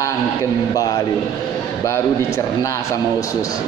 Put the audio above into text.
Kembali, baru dicerna sama usus.